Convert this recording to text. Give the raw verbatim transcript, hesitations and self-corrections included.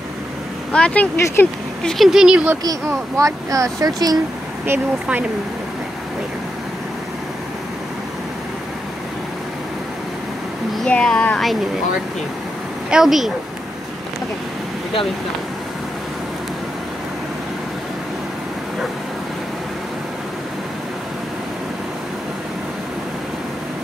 Well, I think just con just continue looking or watch, uh, searching. Maybe we'll find him later. Yeah, I knew it. R T. L B. Okay. You're coming.